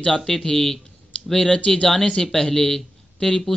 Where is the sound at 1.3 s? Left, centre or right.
Left.